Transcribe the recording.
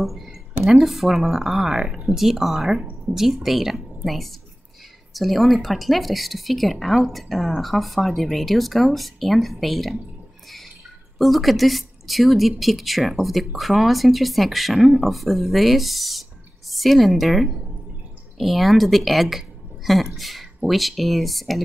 And then the formula r, dr, d theta. Nice. So the only part left is to figure out how far the radius goes and theta. We'll look at this 2D picture of the cross intersection of this cylinder and the egg, which is